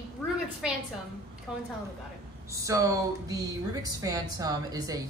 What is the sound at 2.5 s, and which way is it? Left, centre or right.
Speech, centre.